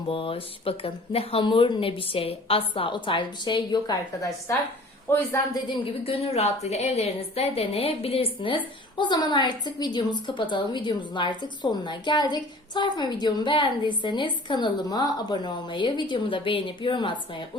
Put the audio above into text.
Bomboş. Bakın ne hamur ne bir şey. Asla o tarz bir şey yok arkadaşlar. O yüzden dediğim gibi gönül rahatlığıyla evlerinizde deneyebilirsiniz. O zaman artık videomuzu kapatalım. Videomuzun artık sonuna geldik. Tarif ve videomu beğendiyseniz kanalıma abone olmayı, videomu da beğenip yorum atmayı